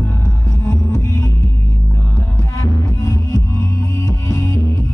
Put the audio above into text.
(no speech)